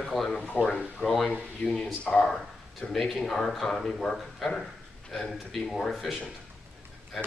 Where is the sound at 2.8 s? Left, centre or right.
Centre.